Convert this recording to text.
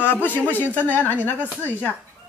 不行不行，真的要拿你那个试一下。